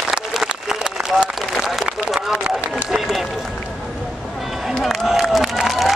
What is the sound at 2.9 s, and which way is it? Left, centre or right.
Run, centre.